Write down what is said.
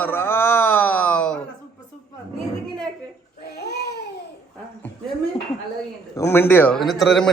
മിണ്ടിയോ? ഇനി ഇത്ര.